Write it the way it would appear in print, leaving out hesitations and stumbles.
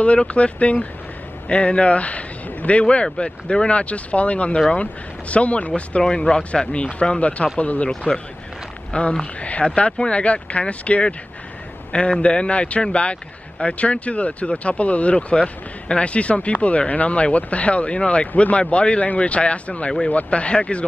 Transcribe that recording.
Little cliff thing, and they were, but they were not just falling on their own. Someone was throwing rocks at me from the top of the little cliff. At that point I got kind of scared, and then I turned back. I turned to the top of the little cliff, and I see some people there, and I'm like, what the hell? You know, like with my body language, I asked them like, wait, what the heck is